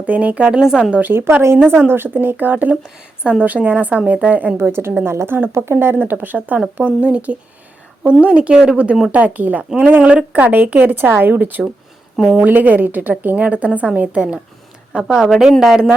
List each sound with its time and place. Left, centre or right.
0.0 s speech: centre
1.1 s a woman's voice: right
10.0 s a woman's voice: centre
12.1 s speech: centre
12.4 s a woman's voice: right
15.2 s a woman's voice: centre